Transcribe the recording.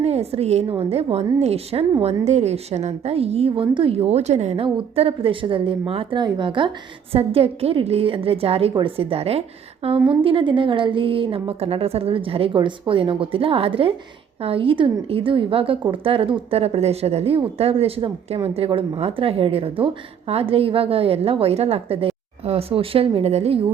ಹೆಸರು ಏನು ಅಂದರೆ ಒನ್ ನೇಷನ್ ಒಂದೇ ರೇಷನ್ ಅಂತ. ಈ ಒಂದು ಯೋಜನೆಯನ್ನು ಉತ್ತರ ಪ್ರದೇಶದಲ್ಲಿ ಮಾತ್ರ ಇವಾಗ ಸದ್ಯಕ್ಕೆ ಅಂದರೆ ಜಾರಿಗೊಳಿಸಿದ್ದಾರೆ. ಮುಂದಿನ ದಿನಗಳಲ್ಲಿ ನಮ್ಮ ಕರ್ನಾಟಕ ಸರ್ಕಾರದಲ್ಲಿ ಜಾರಿಗೊಳಿಸ್ಬೋದೇನೋ ಗೊತ್ತಿಲ್ಲ. ಆದರೆ ಇದು ಇವಾಗ ಕೊಡ್ತಾ ಇರೋದು ಉತ್ತರ ಪ್ರದೇಶದಲ್ಲಿ, ಉತ್ತರ ಪ್ರದೇಶದ ಮುಖ್ಯಮಂತ್ರಿಗಳು ಮಾತ್ರ ಹೇಳಿರೋದು. ಆದರೆ ಇವಾಗ ಎಲ್ಲ ವೈರಲ್ ಆಗ್ತದೆ ಸೋಷಿಯಲ್ ಮೀಡ್ಯಾದಲ್ಲಿ.